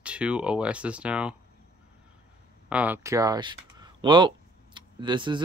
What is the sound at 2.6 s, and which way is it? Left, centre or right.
Speech, centre.